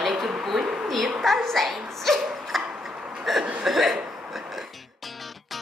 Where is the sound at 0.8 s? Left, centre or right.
Centre.